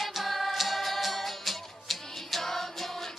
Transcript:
Mă. Și Domnul.